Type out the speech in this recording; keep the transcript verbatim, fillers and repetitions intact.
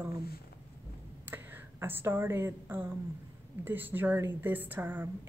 Um, I started um, this journey this time.